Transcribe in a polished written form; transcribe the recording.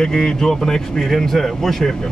कि जो अपना एक्सपीरियंस है वो शेयर कर।